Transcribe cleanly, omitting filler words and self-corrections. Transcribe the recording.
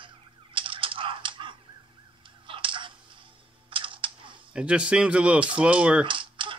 It just seems a little slower.